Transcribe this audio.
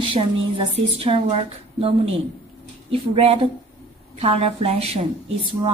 Functioning the system work normally. If red color flashing, it's